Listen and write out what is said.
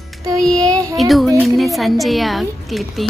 ಇದು ನಿನ್ನೆ ಸಂಜೆಯ ಕ್ಲಿಪ್ಪಿಂಗ್.